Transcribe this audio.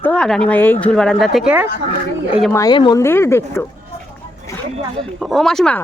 তো আর রানিমা এই ঝুল বারান্দা থেকে এই যে মায়ের মন্দির দেখতো। ও মাসিমা।